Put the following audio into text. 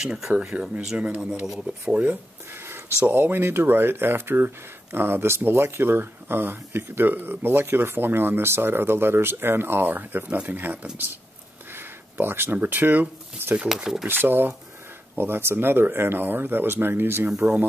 Occur here. Let me zoom in on that a little bit for you. So all we need to write after this molecular, the molecular formula on this side are the letters NR if nothing happens. Box number 2, let's take a look at what we saw. Well, that's another NR. That was magnesium bromide.